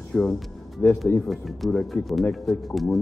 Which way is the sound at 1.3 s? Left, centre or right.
Centre.